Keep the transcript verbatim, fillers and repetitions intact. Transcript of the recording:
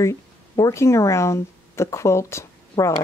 Working around the quilt rug.